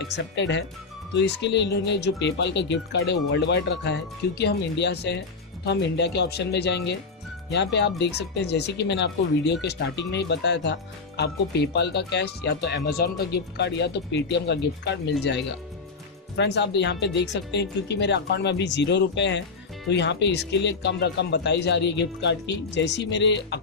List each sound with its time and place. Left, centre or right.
0.0 s speech: left
16.3 s speech: left